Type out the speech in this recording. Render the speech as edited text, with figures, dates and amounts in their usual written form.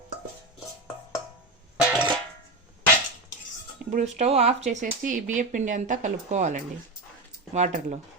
ఇప్పుడు stove off చేసేసి బియ్యం పిండి అంతా కలుపుకోవాలండి వాటర్లో.